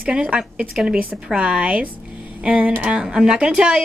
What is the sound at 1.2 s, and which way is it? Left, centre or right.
Speech, right.